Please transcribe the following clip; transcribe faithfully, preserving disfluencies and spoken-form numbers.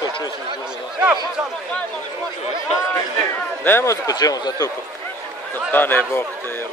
Čuo sam izgubio, da. Nemoj da pođemo zato pa da pane Bog te je.